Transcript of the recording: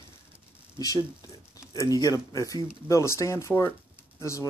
You should, and you get a, if you build a stand for it, this is what.